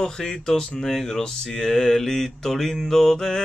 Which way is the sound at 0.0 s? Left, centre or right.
Centre.